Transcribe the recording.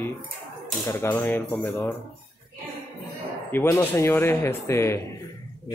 Encargados en el comedor. Y bueno, señores,